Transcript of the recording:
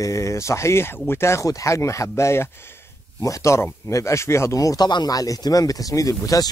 صحيح، وتاخد حجم حبايه محترم ما يبقاش فيها ضمور، طبعا مع الاهتمام بتسميد البوتاسيوم.